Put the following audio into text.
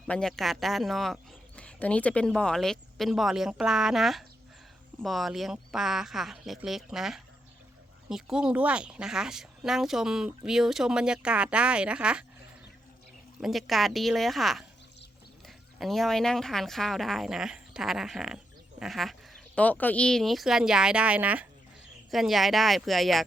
บรรยากาศด้านนอก ตัวนี้จะเป็นบ่อเล็ก เป็นบ่อเลี้ยงปลานะ บ่อเลี้ยงปลาค่ะ เล็กๆนะ มีกุ้งด้วยนะคะ นั่งชมวิวชมบรรยากาศได้นะคะ บรรยากาศดีเลยค่ะ อันนี้เอาไว้นั่งทานข้าวได้นะ ทานอาหารนะคะ โต๊ะเก้าอี้นี้เคลื่อนย้ายได้นะ เคลื่อนย้ายได้เผื่ออยาก